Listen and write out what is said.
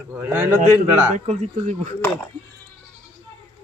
হ্যাঁ, দিন বেড়া। বেকল জিতে দিব।